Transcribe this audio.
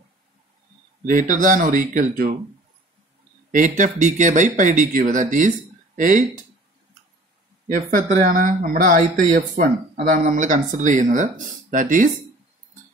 Greater than or equal to 8 F dk by pi d cube. That is 8 F എത്രയാണ്? നമ്മുടെ ആദ്യത്തെ F1, അതാണ് നമ്മൾ കൺസിഡർ ചെയ്യുന്നത്. That is